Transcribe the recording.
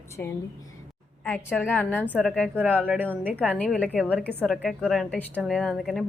చేయండి. యాక్చువల్గా అన్నం సొరకాయ కూర ఆల్రెడీ ఉంది, కానీ వీళ్ళకి ఎవరికి సొరకాయ కూర అంటే ఇష్టం లేదు, అందుకని.